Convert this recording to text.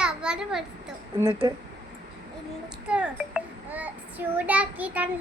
അവിടെ കൊടുത്തു. എന്നിട്ട്? എന്നിട്ട് ചൂടാക്കിയിട്ടാണ്.